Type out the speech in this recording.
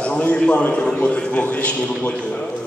За моєї пам'яті роботи, двохрічні роботи.